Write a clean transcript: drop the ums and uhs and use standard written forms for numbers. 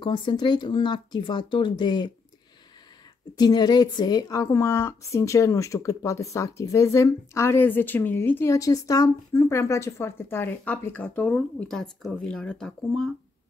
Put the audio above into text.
Concentrate, un activator de tinerețe. Acum, sincer, nu știu cât poate să activeze. Are 10 ml acesta. Nu prea îmi place foarte tare aplicatorul. Uitați că vi-l arăt acum.